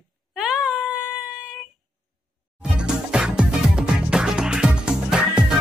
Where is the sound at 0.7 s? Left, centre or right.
Right.